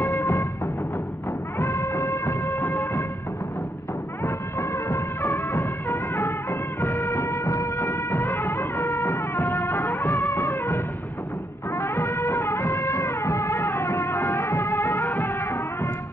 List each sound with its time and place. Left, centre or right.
0.0 s music: left
1.6 s music: left
4.2 s music: left
6.8 s music: left